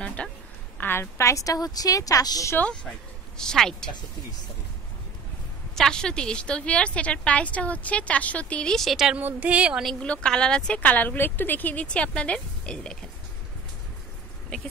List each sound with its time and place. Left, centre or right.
0.0 s a sound: centre
0.7 s a woman's voice: left
3.3 s a woman's voice: centre
5.8 s a woman's voice: centre
9.2 s speech: centre
9.9 s a woman's voice: centre